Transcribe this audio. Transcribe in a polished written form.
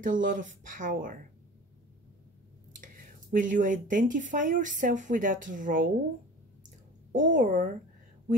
A lot of power. Will you identify yourself with that role, or will